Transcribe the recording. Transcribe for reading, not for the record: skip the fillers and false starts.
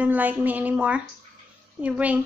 Don't like me anymore. You bring.